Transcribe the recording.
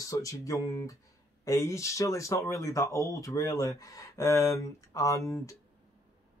Such a young age still, it's not really that old really, and